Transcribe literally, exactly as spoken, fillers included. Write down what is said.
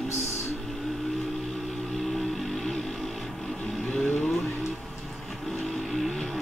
Go.